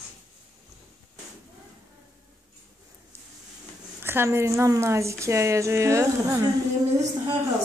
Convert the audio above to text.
Xəmiri nam nazik yayacağıq, Xəmirimiz hər.